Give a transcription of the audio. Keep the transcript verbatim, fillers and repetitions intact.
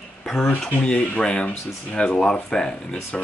Per twenty-eight grams, this has a lot of fat in this serving.